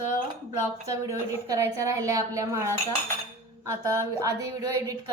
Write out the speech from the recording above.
ब्लॉगचा video edit करायचा राहिला आहे आपल्या म्हाळाचा. आता आधी व्हिडिओ एडिट.